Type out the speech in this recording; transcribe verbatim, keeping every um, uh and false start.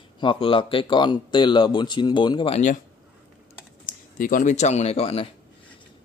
Hoặc là cái con T L bốn chín bốn các bạn nhé. Thì con bên trong này các bạn này.